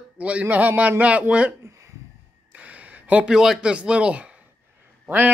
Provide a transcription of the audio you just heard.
Let you know how my night went. Hope you like this little rant.